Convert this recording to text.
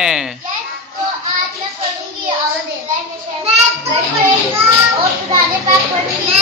तो आज मैं पढ़ूंगी और कुरान पाक पढ़ूंगी।